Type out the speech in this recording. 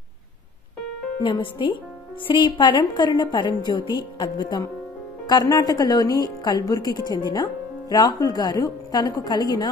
నమస్తే. శ్రీ పరం కరుణ పరం జ్యోతి అద్భుతం. కర్ణాటకలోని కల్బుర్గికి చెందిన రాహుల్ గారు తనకు కలిగిన